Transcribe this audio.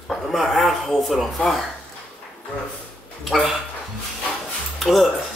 My asshole feel on fire. Look.